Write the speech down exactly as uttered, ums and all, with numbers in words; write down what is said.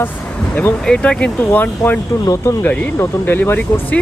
এবং এটা কিন্তু one point two নতুন গাড়ি, নতুন ডেলিভারি করছি।